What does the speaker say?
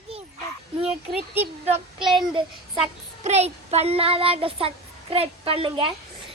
நீங்கள் Kriti ப்ளாக்லேருந்து subscribe பண்ணாதாங்க subscribe பண்ணுங்க.